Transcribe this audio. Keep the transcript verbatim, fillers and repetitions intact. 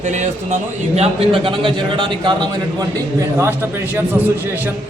తెలియజేస్తున్నాను. ఈ క్యాంప్ ఇంత ఘనంగా జరగడానికి కారణమైనటువంటి రాష్ట్ర పెన్షన్స్ అసోసియేషన్.